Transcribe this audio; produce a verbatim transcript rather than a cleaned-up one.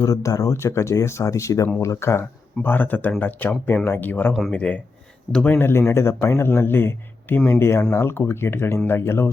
ವಿರುದ್ಧ ರೋಚಕ ಜಯ ಸಾಧಿಸಿದ ಮೂಲಕ ಭಾರತ ತಂಡ ಚಾಂಪಿಯನ್ ಆಗಿ ಹೊರಹೊಮ್ಮಿದೆ. ದುಬೈನಲ್ಲಿ ನಡೆದ ಫೈನಲ್ನಲ್ಲಿ ಟೀಮ್ ಇಂಡಿಯಾ ನಾಲ್ಕು ವಿಕೆಟ್ಗಳಿಂದ ಗೆಲುವು.